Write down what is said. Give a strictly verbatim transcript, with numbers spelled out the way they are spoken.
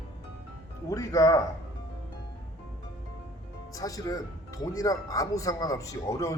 우리가 사실은 돈이랑 아무 상관없이 어려운.